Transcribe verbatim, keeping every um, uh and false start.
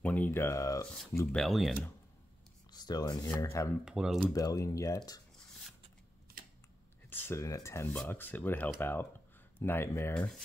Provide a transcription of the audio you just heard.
We need uh, Lubellion still in here. Haven't pulled a Lubellion yet. It's sitting at ten bucks. It would help out. Nightmare.